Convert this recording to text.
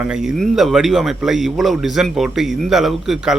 இந்த வடிவமைப்பில் இவ்வளவு டிசைன் போட்டு இந்த அளவுக்கு.